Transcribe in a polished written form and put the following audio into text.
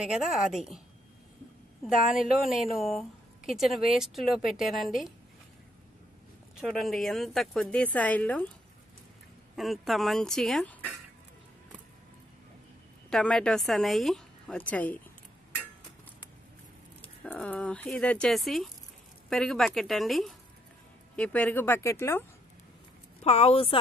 కదా, అది దానిలో నేను కిచెన్ వేస్ట్లో పెట్టానండి. చూడండి ఎంత కొద్ది సాయిల్లో ఎంత మంచిగా టమాటోస్ అనేవి వచ్చాయి. ఇది వచ్చేసి పెరుగు బకెట్ అండి. ఈ పెరుగు బకెట్లో పావు.